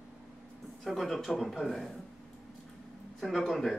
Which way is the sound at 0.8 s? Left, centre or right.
Centre.